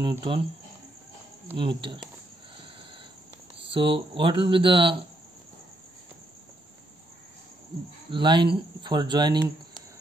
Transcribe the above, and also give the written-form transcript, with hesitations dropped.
Newton meter. So what will be the line for joining?